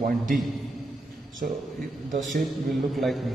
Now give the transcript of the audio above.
Point D. So the shape will look like.